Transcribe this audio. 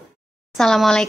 Assalamualaikum.